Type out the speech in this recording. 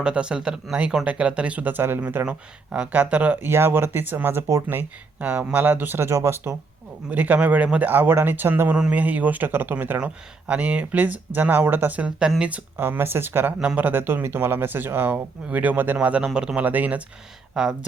आवडत असेल तर नाही कॉन्टॅक्ट केला तरीसुद्धा चालेल मित्रांनो. का तर यावरतीच माझं पोट नाही, मला दुसरा जॉब असतो. रिकाम्या वेळेमध्ये आवड आणि छंद म्हणून मी ही गोष्ट करतो मित्रांनो. आणि प्लीज ज्यांना आवडत असेल त्यांनीच मेसेज करा. नंबर देतो मी तुम्हाला मेसेज व्हिडिओमध्ये, माझा नंबर तुम्हाला देईनच.